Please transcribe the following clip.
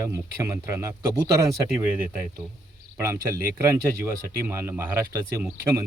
मुख्यमंत्र्यांना कबुतरांसाठी वेळ देता येतो, पण आमच्या लेकरांच्या जीवासाठी महाराष्ट्राचे मुख्यमंत्री.